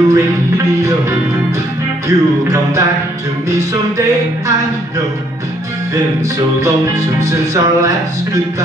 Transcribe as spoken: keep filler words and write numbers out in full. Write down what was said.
Radio. You'll come back to me someday, I know. Been so lonesome since our last goodbye.